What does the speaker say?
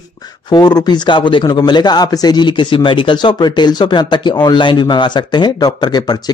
4 rupees का आपको देखने को मिलेगा। आप इसे इजीली किसी medical shop, retail shop, यहाँ तक कि ऑनलाइन भी मंगा सकते हैं डॉक्टर के पर्चे।